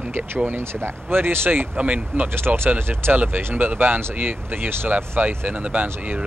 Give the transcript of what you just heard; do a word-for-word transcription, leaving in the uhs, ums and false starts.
And get drawn into that. Where do you see, I mean, not just alternative television, but the bands that you that you still have faith in and the bands that you